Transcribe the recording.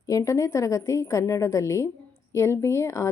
8ನೇ ತರಗತಿ ಕನ್ನಡದಲ್ಲಿ LBA.